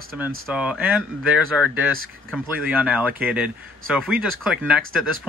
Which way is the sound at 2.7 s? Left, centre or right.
Centre.